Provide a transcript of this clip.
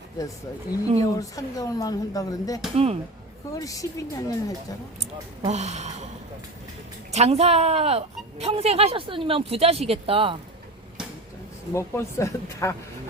됐어. 2개월, 3개월만 한다 그러는데 그걸 12년이나 했잖아. 와. 장사 평생 하셨으면 부자시겠다. 먹고 다.